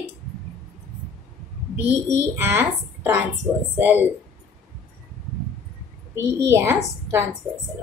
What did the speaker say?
BE as transversal. BE as transversal.